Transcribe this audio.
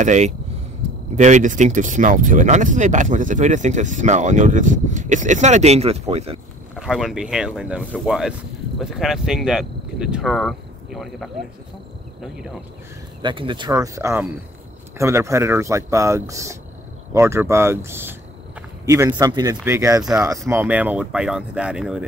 Has a very distinctive smell to it. Not necessarily a bad smell, just a very distinctive smell, and you'll just, it's not a dangerous poison. I probably wouldn't be handling them if it was, but it's the kind of thing that can deter. You want to get back on your system? No, you don't. That can deter some of their predators like bugs, larger bugs, even something as big as a small mammal would bite onto that, and it would